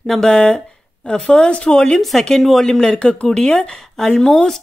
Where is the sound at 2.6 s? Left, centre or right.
Centre.